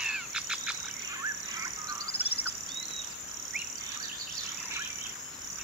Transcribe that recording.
(no speech)